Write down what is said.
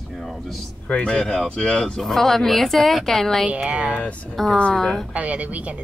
You know, just crazy madhouse. Yeah, so full of music and like. Yeah. Yes, I can see that. Oh yeah, the weekend.